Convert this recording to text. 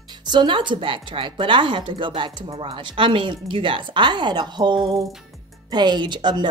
So not to backtrack, but I have to go back to Mirage. I mean, you guys, I had a whole page of notes.